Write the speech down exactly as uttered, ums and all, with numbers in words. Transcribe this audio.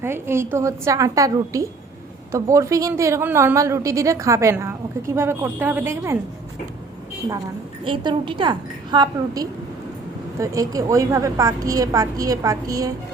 এই তো হচ্ছে আটার রুটি। তো বরফি কিন্তু এরকম নর্মাল রুটি দিলে খাবে না, ওকে কিভাবে করতে হবে দেখবেন, দাঁড়ান। এই তো রুটিটা হাফ রুটি, তো একে ওইভাবে পাকিয়ে পাকিয়ে পাকিয়ে।